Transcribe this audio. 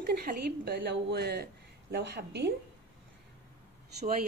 ممكن حليب لو حابين شوية.